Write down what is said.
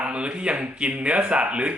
มื้อที่ยังกินเนื้อสัตว์หรือ